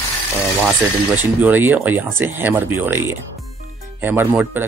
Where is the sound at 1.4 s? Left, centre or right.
Centre.